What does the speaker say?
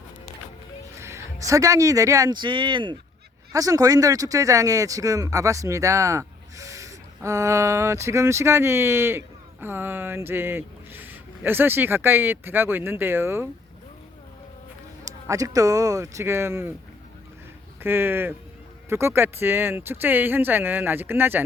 석양이 내려앉은 화순 고인돌 축제장에 지금 와봤습니다. 지금 시간이 이제 6시 가까이 돼가고 있는데요. 아직도 지금 그 불꽃 같은 축제의 현장은 아직 끝나지